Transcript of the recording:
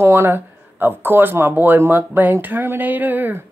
Corner. Of course, my boy Mukbang Terminator.